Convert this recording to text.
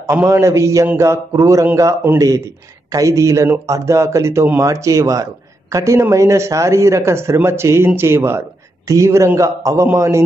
అమానవీయంగా, క్రూరంగా ఉండేది. ఖైదీలను అర్ధాకలితో మార్చేవారు. కఠినమైన శారీరక శ్రమ చేయించేవారు. తీవ్రంగా.